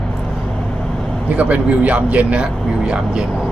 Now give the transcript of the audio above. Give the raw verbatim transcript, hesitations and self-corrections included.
นี่ก็เป็นวิวยามเย็นนะฮะวิวยามเย็น